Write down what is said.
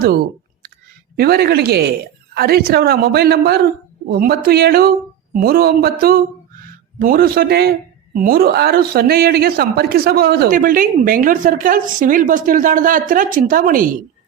ವಿವರಗಳಿಗೆ ಹರೀಶ್ ರವರ mobile number 9739303607ಗೆ ಸಂಪರ್ಕಿಸಬಹುದು. Building, Bengaluru circle, civil bus ನಿಲ್ದಾಣದ ಹತ್ತಿರ, ಚಿಂತಾಮಣಿ.